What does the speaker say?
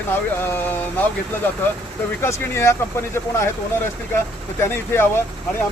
नाव घेतलं जातं. तर विकास केणी या कंपनीचे कोण आहेत, ओनर असतील का, तर त्याने इथे यावं आणि.